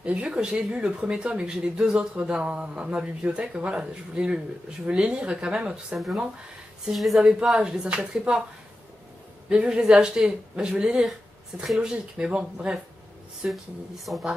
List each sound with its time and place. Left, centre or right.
0.0 s speech: centre
6.9 s speech: centre
7.2 s speech: centre
9.5 s speech: centre
13.5 s speech: centre